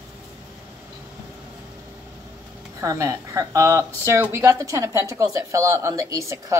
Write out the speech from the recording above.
Hermit. So we got the Ten of Pentacles that fell out on the Ace of Cups.